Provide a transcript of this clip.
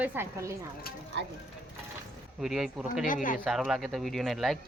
Cycle લઈને આવે છે આજે. વિડીયો પૂરો કરીએ. વિડીયો સારો લાગે તો વિડીયોને લાઈક.